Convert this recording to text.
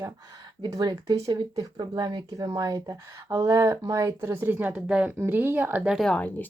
Відволіктися від тих проблем, які ви маєте, але маєте розрізняти, де мрія, а де реальність.